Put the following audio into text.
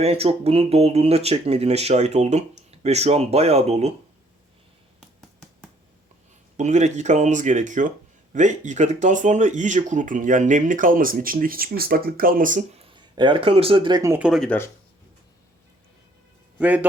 En çok bunu dolduğunda çekmediğine şahit oldum. Ve şu an bayağı dolu. Bunu direkt yıkamamız gerekiyor. Ve yıkadıktan sonra iyice kurutun. Yani nemli kalmasın. İçinde hiçbir ıslaklık kalmasın. Eğer kalırsa direkt motora gider. Ve